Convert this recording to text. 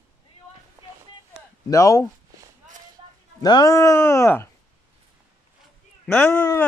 Do you want to get bitten? No. No. No. No. No. No. No.